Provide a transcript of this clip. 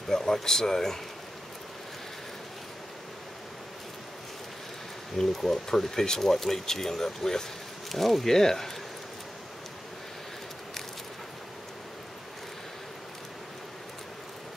About like so. You look what a pretty piece of white meat you end up with. Oh yeah.